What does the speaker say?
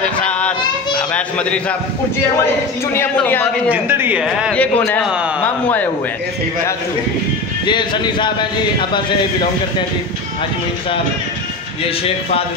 साथ अवैस मदनी साहब और जी हमारी चुनिया मुनिया आ गई जिंदड़ी है। ये कौन है? मामू आए हुए हैं, चाचू। ये सनी साहब हैं जी, अब्बा से बिलोंग करते हैं जी। हाजी मोइन साहब, ये शेख फाद।